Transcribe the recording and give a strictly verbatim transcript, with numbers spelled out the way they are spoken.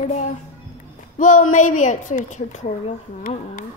Well, maybe it's a tutorial. I don't know.